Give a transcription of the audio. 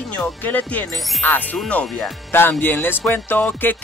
Que le tiene a su novia. También les cuento que